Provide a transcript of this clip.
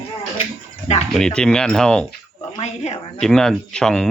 มื้อนี้ทีมงานเฮา ทีมงานช่อง